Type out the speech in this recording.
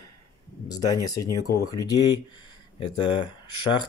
Здание средневековых людей, это шахта.